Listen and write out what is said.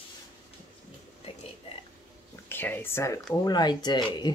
Thingy there. Okay, so all I do